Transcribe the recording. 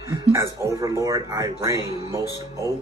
As Overlord, I reign most.